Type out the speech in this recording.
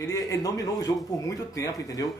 Ele dominou o jogo por muito tempo, entendeu?